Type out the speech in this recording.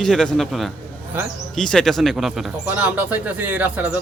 কি চাইতেছেন আপনারা? হ্যাঁ, কি চাইতেছেন এখন আপনারা? ওখানে আমরা চাইতেছি এই রাস্তাটা।